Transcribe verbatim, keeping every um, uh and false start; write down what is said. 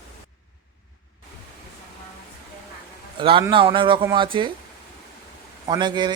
রান্না অনেক রকম আছে, অনেকের।